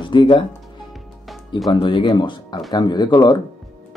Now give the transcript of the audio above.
Diga, y cuando lleguemos al cambio de color,